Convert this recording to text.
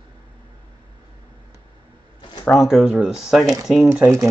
Broncos were the second team taken.